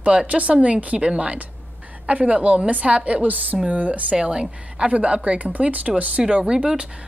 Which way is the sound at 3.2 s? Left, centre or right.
Right.